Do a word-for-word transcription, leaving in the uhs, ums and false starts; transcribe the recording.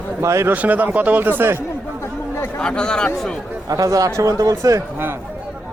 ভাই, রসুনের দাম কত বলতেছে? আট হাজার আটশো। আট হাজার আটশো পর্যন্ত বলছে। হ্যাঁ।